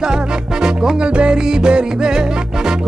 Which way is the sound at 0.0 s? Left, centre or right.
Centre.